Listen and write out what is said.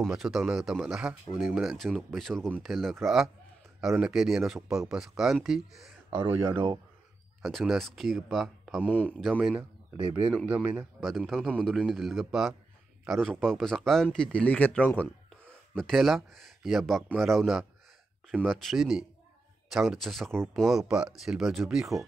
Matchotangna gita man·aha. Uni gimin an·ching Nokgipa Isolko mitelna kraa. Aro nike iano sokbagipa sakanti aro iano an·chingna skigipa pamong ong·jamaina, Reverend ong·jamaina, ba dingtang dingtang mondolini dilgipa aro sokbagipa sakanti delegate-rangkon mitela. Ia Baghmaraona Crematory-ni chang 125-gipa Silver Jubilee-ko.